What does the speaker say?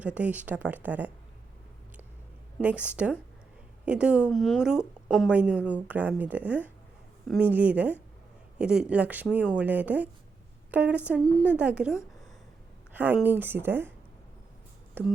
ಜೊತೆ ಇಷ್ಟಪಡ್ತಾರೆ. ನೆಕ್ಸ್ಟ್ ಇದು 3900 ಗ್ರಾಮ್ ಇದೆ, ಮಿಲಿ ಇದೆ. ಇದು ಲಕ್ಷ್ಮಿ ಓಲೆ ಇದೆ. ಕೆಳಗಡೆ ಸಣ್ಣದಾಗಿರೋ ಹ್ಯಾಂಗಿಂಗ್ಸ್ ಇದೆ. ತುಂಬ.